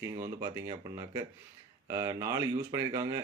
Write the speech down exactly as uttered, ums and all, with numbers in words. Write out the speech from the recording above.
வந்து பார்த்தீங்க அப்படின்னாக்க நாலு யூஸ் பண்ணியிருக்காங்க.